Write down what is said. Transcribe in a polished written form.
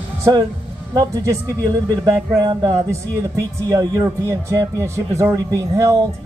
So, love to just give you a little bit of background. This year, the PTO European Championship has already been held.